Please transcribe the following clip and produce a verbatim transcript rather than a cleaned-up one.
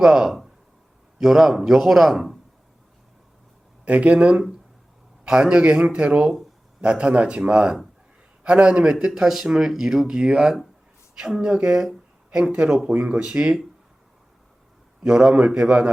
요람, 여호람에게는 반역의 행태로 나타나지만 하나님의 뜻하심을 이루기 위한 협력의 행태로 보인 것이 요람을 배반하.